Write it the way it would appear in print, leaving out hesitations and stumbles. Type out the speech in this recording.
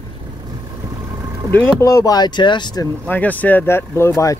We'll do the blow-by test, and like I said, that blow-by